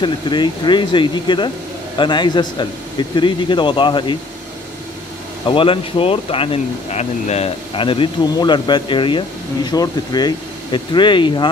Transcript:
ال tray زي دي كده، أنا عايز اسال ال tray دي كده وضعها إيه؟ اولا شورت عن ال retromolar pad area، دي short tray. ال tray.